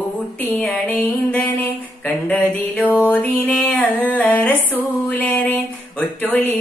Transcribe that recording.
കൂട്ടിയണൈന്തനെ കണ്ടതിലോതിനെ അല്ല റസൂലരെ ഒറ്റൊളി.